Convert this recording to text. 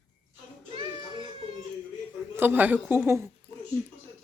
더 말고.